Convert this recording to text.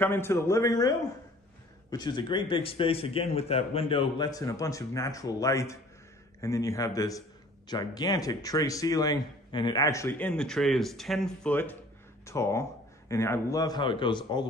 Come into the living room, which is a great big space, again with that window, lets in a bunch of natural light. And then you have this gigantic tray ceiling, and it actually in the tray is 10 foot tall. And I love how it goes all the